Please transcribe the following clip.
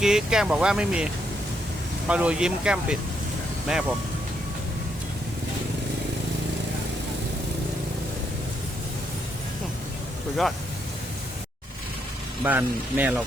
กี้แก้มบอกว่าไม่มี พอดูยิ้มแก้มปิด แม่ผม สุดยอด บ้านแม่เรา